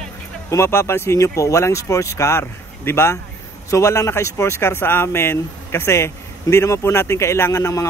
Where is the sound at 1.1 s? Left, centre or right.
Left.